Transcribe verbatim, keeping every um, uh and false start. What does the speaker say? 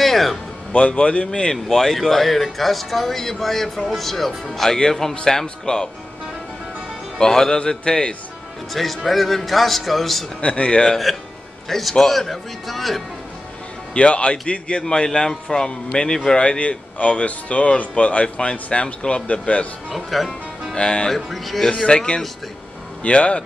Lamb. But what do you mean? Why do I? You buy it at Costco or you buy it for wholesale from I get it from Sam's Club. But how does it taste? It tastes better than Costco's. Yeah. But- Tastes good every time. Yeah, I did get my lamb from many variety of stores, but I find Sam's Club the best. Okay. And I appreciate the your second, honesty. Yeah.